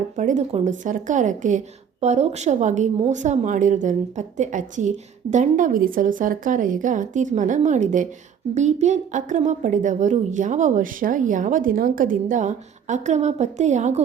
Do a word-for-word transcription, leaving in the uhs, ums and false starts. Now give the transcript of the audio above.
ಪಡೆದುಕೊಂಡು ಸರ್ಕಾರಕ್ಕೆ ಪರೋಕ್ಷವಾಗಿ ಮೋಸ ಮಾಡಿರುವುದನ್ನು ಪತ್ತೆ ಹಚ್ಚಿ ದಂಡ ವಿಧಿಸಲು ಸರ್ಕಾರ ಈಗ ತೀರ್ಮಾನ ಮಾಡಿದೆ. B P L ಅಕ್ರಮ ಪಡೆದವರು ಯಾವ ವರ್ಷ, ಯಾವ ದಿನಾಂಕದಿಂದ ಅಕ್ರಮ ಪತ್ತೆಯಾಗುವ.